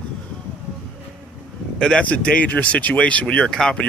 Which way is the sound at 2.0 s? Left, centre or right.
Centre.